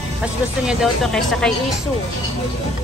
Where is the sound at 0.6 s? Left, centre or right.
Centre.